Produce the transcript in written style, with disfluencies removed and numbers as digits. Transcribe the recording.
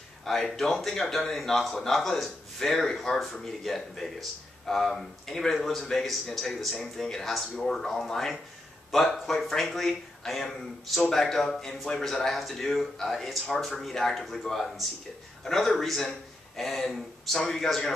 I don't think I've done any Nakhla. Nakhla is very hard for me to get in Vegas. Anybody that lives in Vegas is going to tell you the same thing. It has to be ordered online. But quite frankly, I am so backed up in flavors that I have to do, it's hard for me to actively go out and seek it. Another reason, and some of you guys are going to